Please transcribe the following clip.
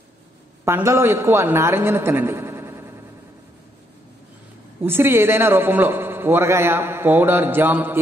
పండ్లలో ఎక్కువ నారింజను తినండి. ఉసిరి ఏదైనా రూపంలో ఊరగాయ, పౌడర్, జామ్.